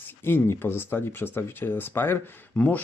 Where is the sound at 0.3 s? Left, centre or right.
Left.